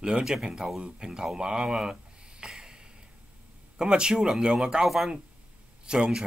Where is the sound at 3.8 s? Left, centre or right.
Centre.